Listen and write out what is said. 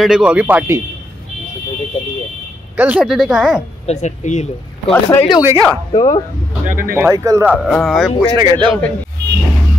Saturday को होगी party. कल सैटरडे का है? कल सैटरडे आज फ्राइडे हो गया क्या? तो भाई कल रात पूछने गए थे हम।